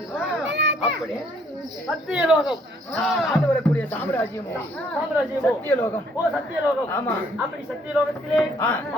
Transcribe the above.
அப்படி சத்தியலோகம். நான் ஆண்டு வரக்கூடிய சாம்ராஜ்யமோ சாம்ராஜ்யமோ சத்தியலோகம். ஓ, சத்தியலோகம். ஆமா. அப்படி சத்தியலோகத்திலே.